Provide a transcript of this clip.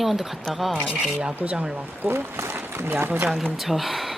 한의원도 갔다가 이제 야구장을 왔고, 야구장 근처.